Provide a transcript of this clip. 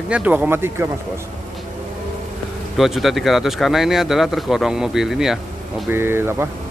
Ini 2,3 Mas Bos. 2.300.000 karena ini adalah tergolong mobil ini ya, mobil apa?